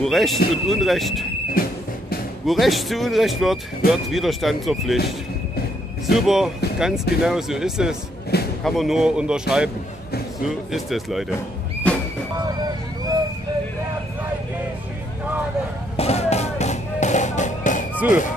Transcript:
Wo Recht und Unrecht, wo Recht zu Unrecht wird, wird Widerstand zur Pflicht. Super, ganz genau so ist es. Kann man nur unterschreiben. So ist es, Leute. So.